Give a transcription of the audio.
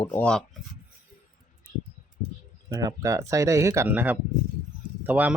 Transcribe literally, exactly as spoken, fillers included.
ดออก นะครับก็ใส่ได้คือกันนะครับ แต่ว่า